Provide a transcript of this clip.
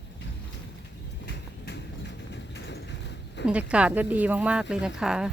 บรรยากาศก็ดีมากๆเลยนะคะ